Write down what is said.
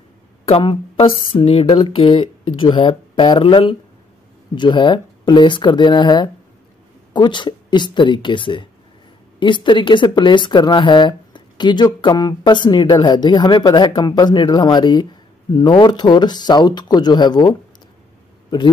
Compass needle के जो है पैरेलल जो है प्लेस कर देना है, कुछ इस तरीके से। इस तरीके से प्लेस करना है कि जो कंपास नीडल है, देखिए हमें पता है कंपास नीडल हमारी नॉर्थ और साउथ को जो है वो।